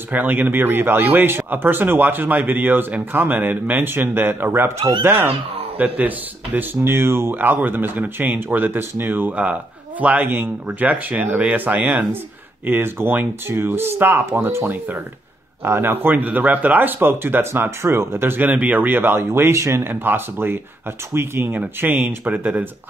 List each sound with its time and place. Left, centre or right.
0.1 s speech: right
18.5 s speech: right